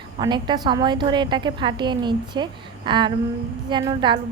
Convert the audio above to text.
অনেকটা সময় ধরে এটাকে ফাটিয়ে নিচ্ছে, আর যেন ডাল।